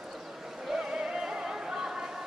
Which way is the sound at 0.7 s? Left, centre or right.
Right.